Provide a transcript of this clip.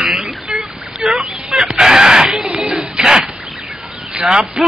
చప్పుడు.